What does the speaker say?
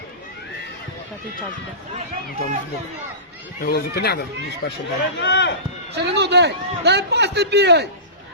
П'ятий час йде. Ну, там збоку. Треба було зупиняти, ніж перший тайм. Ширину дай! Дай пас, ти бігай!